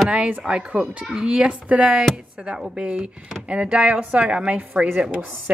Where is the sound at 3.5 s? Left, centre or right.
Right.